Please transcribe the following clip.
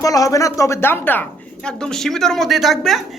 বলা হবে না, তবে দামটা একদম সীমিতর মধ্যেই থাকবে।